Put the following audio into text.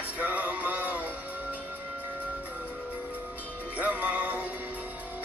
Come on, come on.